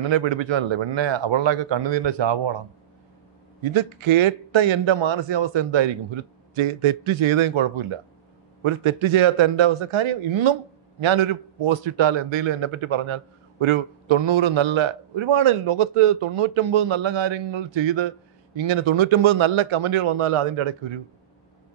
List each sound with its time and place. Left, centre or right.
0.0 s a man's voice: right
3.6 s a man's voice: right